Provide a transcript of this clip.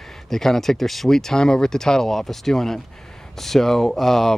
They kind of take their sweet time over at the title office doing it. So.